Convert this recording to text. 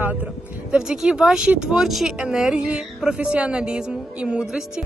Завдяки вашій творчій енергії, професіоналізму і мудрості.